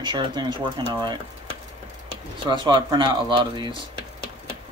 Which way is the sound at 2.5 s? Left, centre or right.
Centre.